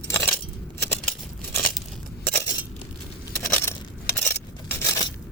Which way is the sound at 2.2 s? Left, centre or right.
Centre.